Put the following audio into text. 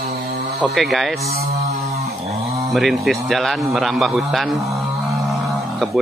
Oke guys, merintis jalan, merambah hutan, kebun.